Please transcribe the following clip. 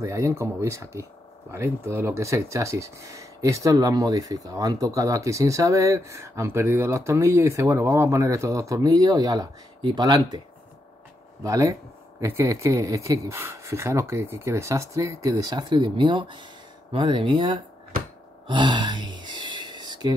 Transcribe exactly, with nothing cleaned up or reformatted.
De Allen, como veis aquí, ¿vale? En todo lo que es el chasis. Esto lo han modificado, han tocado aquí sin saber, han perdido los tornillos y dice, bueno, vamos a poner estos dos tornillos y ala, y pa'lante, ¿vale? Es que, es que, es que, uf, fijaros qué, qué, qué desastre, qué desastre, Dios mío, madre mía. Ay, es que